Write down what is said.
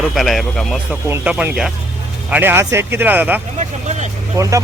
रुपयाला आहे बघा, मस्त. कोणतं पण घ्या. आणि हा सेट कितीला दादा? कोणता?